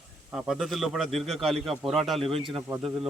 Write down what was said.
ఆ పద్ధతుల్లో కూడా దీర్ఘకాలిక పోరాటాలు నిర్వహించిన పద్ధతుల్లో.